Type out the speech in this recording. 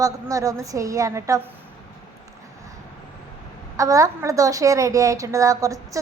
ഭാഗത്തുനിന്ന് ഓരോന്ന് ചെയ്യാണ് കേട്ടോ. അപ്പോൾ നമ്മൾ ദോശ റെഡി ആയിട്ടുണ്ട്. കുറച്ച്.